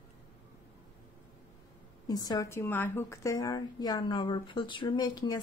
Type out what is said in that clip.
Inserting my hook there, yarn over, pull through, making a